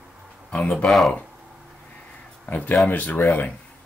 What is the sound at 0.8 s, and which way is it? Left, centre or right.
Speech, centre.